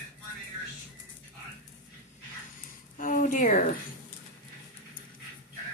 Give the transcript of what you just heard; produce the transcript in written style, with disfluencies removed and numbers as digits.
Oh dear.